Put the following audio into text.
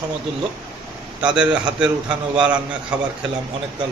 সমতুল্য। তাদের হাতের উঠানো বা রান্না খাবার খেলাম অনেককাল।